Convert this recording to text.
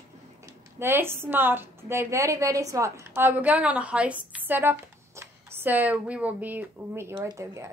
They smart. They very, very smart. We're going on a heist setup, so we'll meet you right there, guys.